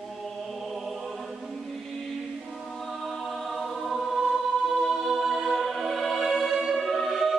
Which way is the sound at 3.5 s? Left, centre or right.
Centre.